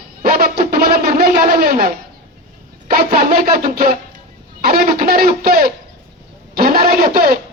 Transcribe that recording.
या बाबतीत तुम्हाला निर्णय घ्यायला वेळ नाही. काय चाललंय काय तुमचं? अरे, विकणारे विकतोय, घेणारा घेतोय.